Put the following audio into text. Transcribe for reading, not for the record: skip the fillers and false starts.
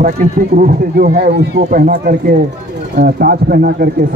प्राकृतिक रूप से जो है उसको पहना करके, ताज पहना करके।